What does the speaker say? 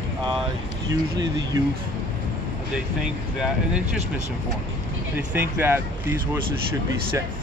Usually the youth, they think that, and they're just misinformed, they think that these horses should be set.